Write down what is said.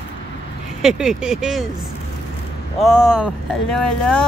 Here he is. Oh, hello, hello.